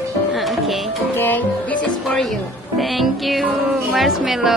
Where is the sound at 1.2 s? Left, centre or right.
Left.